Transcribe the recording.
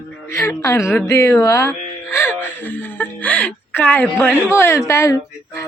अरे देवा, काय पण बोलतात.